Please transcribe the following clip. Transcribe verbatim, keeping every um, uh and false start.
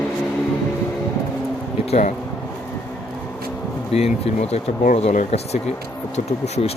এটা বিএনপির মতো একটা বড় দলের কাছ থেকে এতটুকু।